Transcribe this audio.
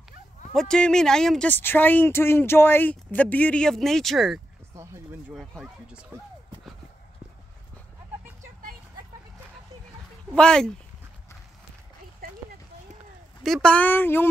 What do you mean? I am just trying to enjoy the beauty of nature. That's not how you enjoy a hike. You just hike. One. Diba? Yung